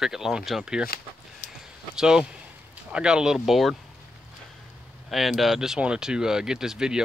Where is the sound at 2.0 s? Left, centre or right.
Centre.